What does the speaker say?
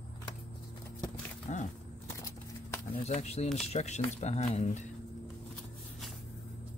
Oh, and there's actually instructions behind.